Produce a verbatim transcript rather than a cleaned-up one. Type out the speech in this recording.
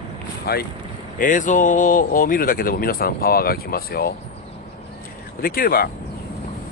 はい。映像を見るだけでも皆さんパワーがきますよ。できれば。